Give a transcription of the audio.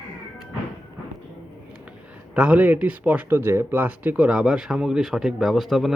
তাহলে এটি স্পষ্ট যে প্লাস্টিক ও রাবার সামগ্রী সঠিক ব্যবস্থাপনা।